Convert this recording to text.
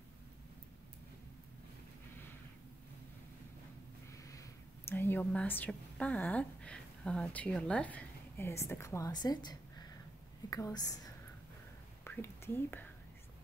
And your master bath, to your left is the closet. It goes pretty deep.